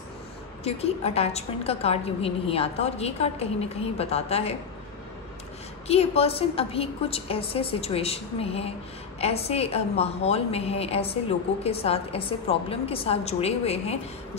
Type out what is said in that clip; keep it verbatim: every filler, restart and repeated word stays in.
क्योंकि अटैचमेंट का कार्ड यूं ही नहीं आता और ये कार्ड कहीं ना कहीं बताता है कि ये पर्सन अभी कुछ ऐसे सिचुएशन में है, ऐसे माहौल में है, ऐसे लोगों के साथ, ऐसे प्रॉब्लम के साथ जुड़े हुए हैं।